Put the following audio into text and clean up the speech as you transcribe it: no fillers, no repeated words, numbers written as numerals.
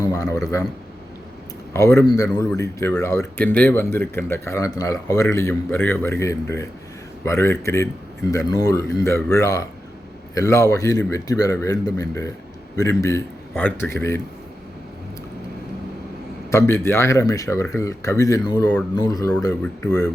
மாணவர்தான். அவரும் இந்த நூல் வெளியீட்டு விழாவிற்கென்றே வந்திருக்கின்ற காரணத்தினால் அவர்களையும் வருக வருக என்று வரவேற்கிறேன். இந்த நூல், இந்த விழா எல்லா வகையிலும் வெற்றி பெற வேண்டும் என்று விரும்பி வாழ்த்துகிறேன். தம்பி தியாக ரமேஷ் அவர்கள் கவிதை நூல்களோடு விட்டு.